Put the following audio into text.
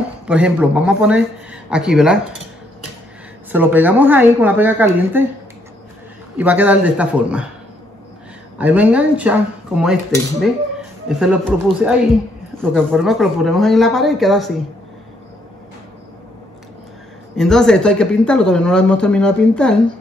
Por ejemplo, vamos a poner aquí, ¿verdad? Se lo pegamos ahí con la pega caliente y va a quedar de esta forma. Ahí lo engancha como este, ¿ves? Este lo puse ahí. Lo que ponemos es que lo ponemos en la pared y queda así. Entonces esto hay que pintarlo, todavía no lo hemos terminado de pintar.